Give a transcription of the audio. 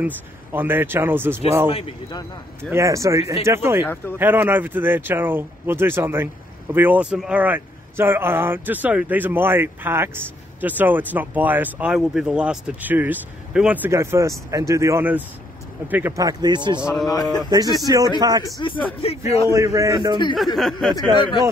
On their channels as well. Just maybe, you don't know. Yeah, so definitely head on over to their channel. We'll do something. It'll be awesome. All right. So just so these are my packs, just so it's not biased, I will be the last to choose. Who wants to go first and do the honors and pick a pack? These are sealed packs, purely random. Let's go.